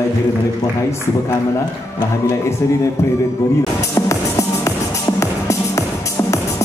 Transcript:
धेरै धेरै बधाई, शुभकामना र हामीलाई यसरी नै प्रेरित गरी।